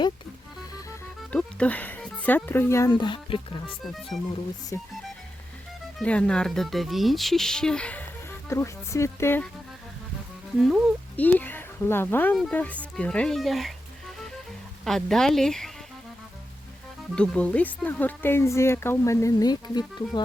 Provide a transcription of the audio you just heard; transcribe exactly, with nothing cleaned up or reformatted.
Тобто ця троянда прекрасна в цьому році. Леонардо да Вінчі ще трохи цвіте. Ну і лаванда, спірея. А далі дуболисна гортензія, яка в мене не квітувала.